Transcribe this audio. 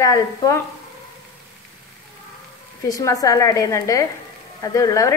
അല്പം fish masala add ചെയ്യുന്നുണ്ട്. അത് ഉള്ളവർ.